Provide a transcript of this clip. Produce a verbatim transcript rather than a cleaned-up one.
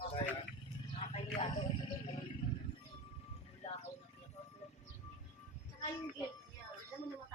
Nakakahiya daw at sabay Lahaw na siya. Tsaka yung gate niya. Alam mo naman.